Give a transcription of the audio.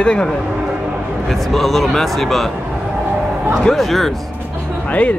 You think of it? It's a little messy, but it's good. It's yours. I ate it.